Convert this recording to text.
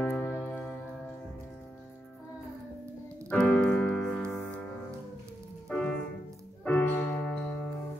(no speech)